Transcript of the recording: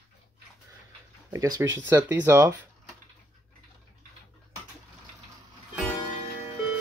I guess we should set these off.